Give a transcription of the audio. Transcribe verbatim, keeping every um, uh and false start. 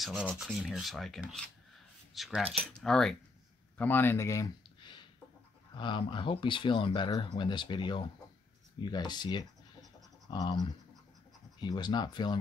It's a little clean here so I can scratch. All right, come on in the game. Um, I hope he's feeling better when this video, you guys see it. Um, he was not feeling